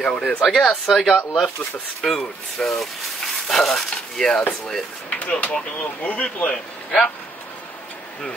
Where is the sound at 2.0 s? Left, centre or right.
Centre.